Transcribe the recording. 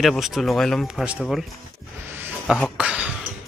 এটা বস্তু লগাই ল'ম first of all. আহক।